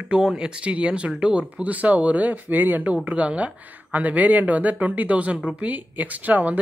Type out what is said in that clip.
Tone எக்ஸ்டீரியர்னு சொல்லிட்டு ஒரு புதுசாக ஒரு வேரியண்ட்டு விட்ருக்காங்க. அந்த வேரியண்ட் வந்து 20,000 ருபி எக்ஸ்ட்ரா வந்து.